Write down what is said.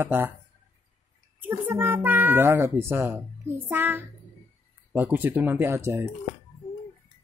Patah. Juga bisa patah. Enggak bisa. Bisa. Bagus itu nanti ajaib.